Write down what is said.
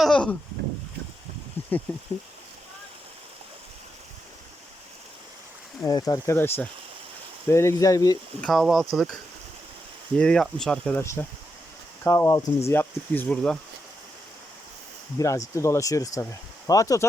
Evet arkadaşlar. Böyle güzel bir kahvaltılık yeri yapmış arkadaşlar. Kahvaltımızı yaptık biz burada. Birazcık da dolaşıyoruz tabii. Fatih.